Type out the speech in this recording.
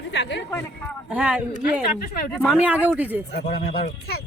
হ্যাঁ, ইয়ে মামি আগে উঠেছে। তারপর আমি আবার।